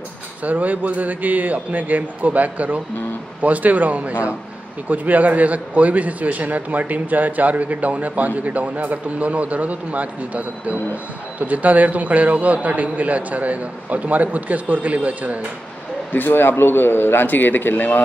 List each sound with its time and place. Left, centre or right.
0.4 s a man's voice: right
16.1 s speech: left